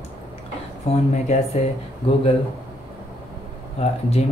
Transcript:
Phone में कैसे Google.